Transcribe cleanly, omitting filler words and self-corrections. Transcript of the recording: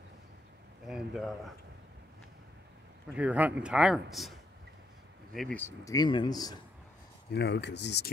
And we're here hunting tyrants. And maybe some demons, you know, because these